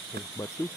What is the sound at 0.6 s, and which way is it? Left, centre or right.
Ratchet, left.